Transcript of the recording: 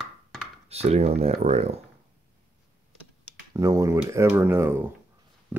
sitting on that rail. No one would ever know.